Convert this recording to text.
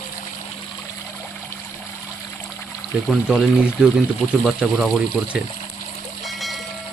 দেখুন জলের নিচ দিয়েও কিন্তু প্রচুর বাচ্চা ঘোরাঘুরি করছে।